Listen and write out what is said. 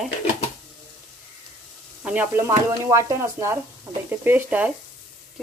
आणि आपलं मालवणी वाटण असणार. आता इथे पेस्ट आहे.